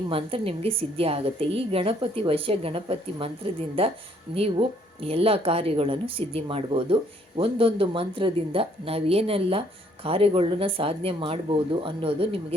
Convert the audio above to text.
ಮಂತ್ರ ನಿಮಗೆ ಸಿದ್ಧಿ ಆಗುತ್ತೆ. ಈ ಗಣಪತಿ ವಶ್ಯ ಗಣಪತಿ ಮಂತ್ರದಿಂದ ನೀವು ಎಲ್ಲ ಕಾರ್ಯಗಳನ್ನು ಸಿದ್ಧಿ ಮಾಡ್ಬೋದು. ಒಂದೊಂದು ಮಂತ್ರದಿಂದ ನಾವೇನೆಲ್ಲ ಕಾರ್ಯಗಳನ್ನ ಸಾಧನೆ ಮಾಡ್ಬೋದು ಅನ್ನೋದು ನಿಮಗೆ.